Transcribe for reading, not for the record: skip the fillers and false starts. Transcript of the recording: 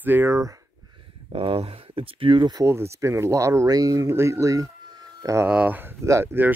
There, it's beautiful. There's been a lot of rain lately. There's